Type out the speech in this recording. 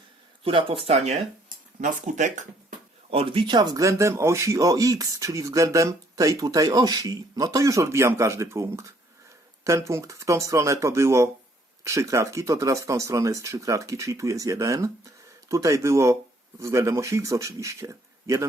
Która powstanie na skutek odbicia względem osi OX, czyli względem tej tutaj osi. No to już odbijam każdy punkt. Ten punkt w tą stronę to było 3 kratki, to teraz w tą stronę jest 3 kratki, czyli tu jest 1. Tutaj było względem osi x oczywiście. 1.